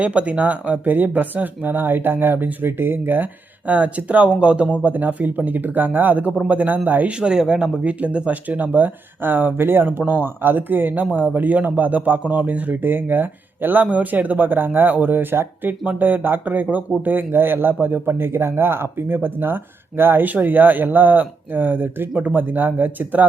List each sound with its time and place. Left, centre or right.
0.0 s speech: right
3.7 s speech: right
7.1 s speech: centre; by 23.2 s right